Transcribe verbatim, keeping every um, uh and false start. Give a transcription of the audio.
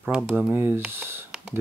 Problem is